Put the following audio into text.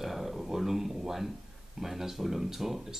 volume 1 minus volume 2 is